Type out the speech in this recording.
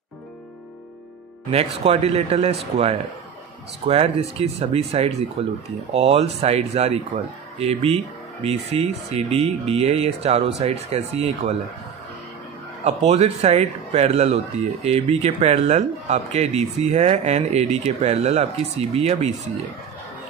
Next quadrilateral है square. Square जिसकी सभी साइड्स इक्वल होती हैं, all sides are equal. AB, BC, CD, DA, ये चारों साइड्स कैसी हैं, इक्वल है। Opposite side parallel होती है, AB के पैरेलल आपके DC है एंड AD के पैरेलल आपकी CB या BC है।